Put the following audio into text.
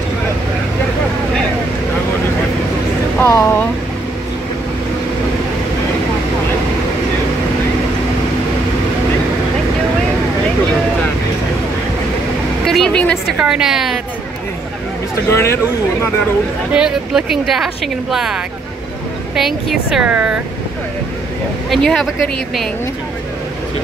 Oh. Thank you. Good evening, Mr. Garnett. Mr. Garnett, ooh, I'm not that old. Yeah, looking dashing in black. Thank you, sir. And you have a good evening.